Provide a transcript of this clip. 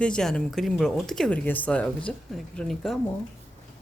되지 않으면 그림을 어떻게 그리겠어요, 그죠? 네, 그러니까 뭐.